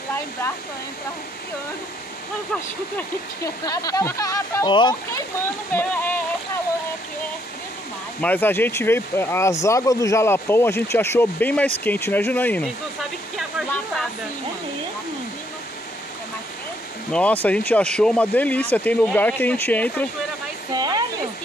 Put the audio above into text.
Lá embaixo entra arrupiando. Lá embaixo entra arrupiando. Até o sol queimando mesmo. É calor, é frio demais. Mas a gente veio, as águas do Jalapão a gente achou bem mais quente, né, Janaína? Vocês não sabem que é água gelada. É mesmo? É mais quente? Nossa, a gente achou uma delícia. Tem lugar que a gente entra. Cachoeira mais Sério?